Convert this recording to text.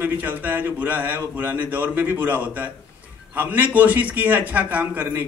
में भी चलता है, जो बुरा है वो पुराने दौर में भी बुरा होता है। हमने कोशिश की है अच्छा काम करने।